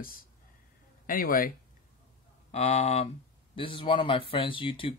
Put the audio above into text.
Anyway, this is one of my friend's YouTube